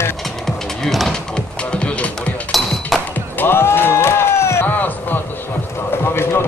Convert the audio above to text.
ここから徐々に盛り上がって、まずはスタートしました。岡部弘。